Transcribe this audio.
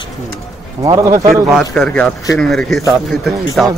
हमारा तो फिर बात करके आप फिर मेरे के हिसाब से तो किताब।